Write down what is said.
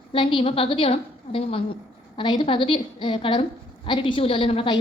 Blend ചെയ്യുമ്പോൾ പകുതിയോളം അത് മങ്ങും. അതായത് പകുതി കളറും ആ ഒരു ടിഷ്യൂലോ അല്ലെങ്കിൽ നമ്മുടെ കൈ.